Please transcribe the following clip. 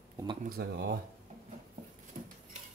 Ủa, mắc rơi rồi.